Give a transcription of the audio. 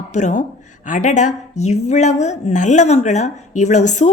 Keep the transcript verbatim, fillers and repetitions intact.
அப்புறம் அடடா, இவ்வளவு நல்லவங்களா, இவ்வளவு.